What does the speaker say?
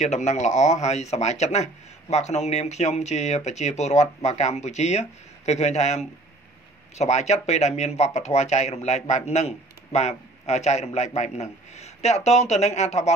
ដំណឹងល្អហើយសប្បាយចិត្តណាស់។ បាទ ក្នុងនាមខ្ញុំជាប្រជាពលរដ្ឋបាទកម្ពុជា គឺឃើញថាសប្បាយចិត្តពេលដែលមានវប្បធម៌ចែករំលែកបែបហ្នឹង បាទ ចែករំលែកបែបហ្នឹង។ តាក់ទងទៅនឹងអត្ថបទ។